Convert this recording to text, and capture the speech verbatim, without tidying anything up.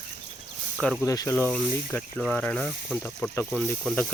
కరుకు దశలో ఉంది, గట్ల వారణ కొంత పుట్టకుంది, కొంత.